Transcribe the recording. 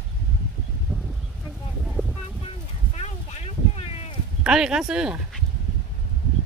Cái gì cá sư?